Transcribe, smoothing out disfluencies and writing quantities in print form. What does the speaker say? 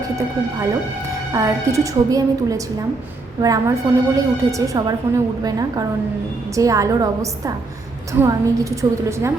খেতে খুব ভালো। আর কিছু ছবি আমি তুলেছিলাম, এবার আমার ফোনে বলেই উঠেছে, সবার ফোনে উঠবে না, কারণ যে আলোর অবস্থা। তো আমি কিছু ছবি তুলেছিলাম।